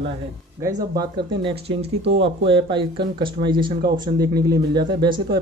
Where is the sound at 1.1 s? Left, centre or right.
Right.